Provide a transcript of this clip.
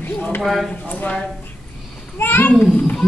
All right, all right.